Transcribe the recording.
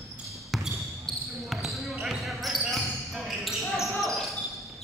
Right.